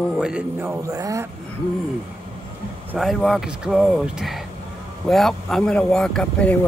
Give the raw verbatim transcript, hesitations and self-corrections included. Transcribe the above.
I didn't know that. Hmm. Sidewalk is closed. Well, I'm gonna walk up anyway.